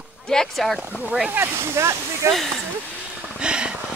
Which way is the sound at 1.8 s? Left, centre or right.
Right.